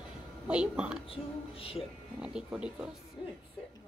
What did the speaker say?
What you want? Shit. Want Dicos?